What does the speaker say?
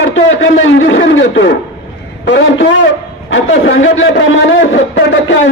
करतो, एखादं इंजेक्शन घेतो, परंतु आता सांगितल्याप्रमाणे 70%